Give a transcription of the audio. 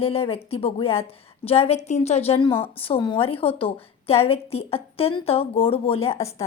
व्यक्ती बघूयात. ज्या व्यक्तींचा जन्म सोमवारी होतो त्या व्यक्ती अत्यंत गोडबोल्या असतात.